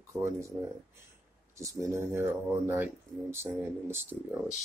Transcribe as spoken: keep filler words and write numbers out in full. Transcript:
Recordings, man. Just been in here all night, you know what I'm saying, in the studio and shit.